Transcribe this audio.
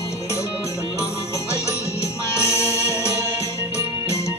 បេះដូងកន្លងកុំអីម៉ែ។